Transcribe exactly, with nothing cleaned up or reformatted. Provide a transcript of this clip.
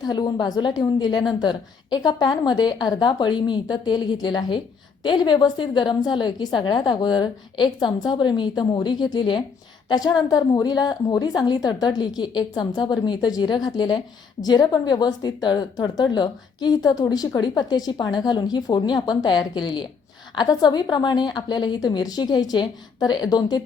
हलवून बाजूला ठेवून दिल्यानंतर एका पॅनमध्ये अर्धा पळी मी इथं तेल घेतलेलं आहे. तेल व्यवस्थित गरम झालं की सगळ्यात अगोदर एक चमचाभर मी इथं मोहरी घेतलेली आहे. त्याच्यानंतर मोहरीला मोहरी चांगली तडतडली की एक चमचाभर मी इथं जिरं घातलेलं आहे. जिरं पण व्यवस्थित तड तडतडलं की इथं थोडीशी कढीपत्त्याची पानं घालून ही फोडणी आपण तयार केलेली आहे. आता चवीप्रमाणे आपल्याला इथं मिरची घ्यायची आहे, तर दोन ते